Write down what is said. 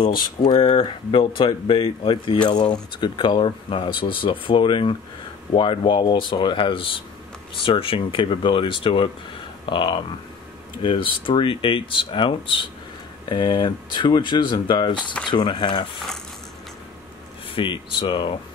Little square bill type bait, like the yellow. It's a good color. So this is a floating wide wobble, so it has searching capabilities to it. Is 3/8 ounce and 2 inches and dives to 2.5 feet. So